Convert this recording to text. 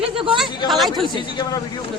যে গড়ে ফালাই থইছে।